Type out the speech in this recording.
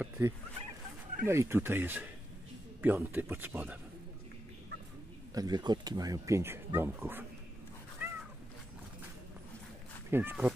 No i tutaj jest piąty pod spodem. Także kotki mają 5 domków. 5 kotków.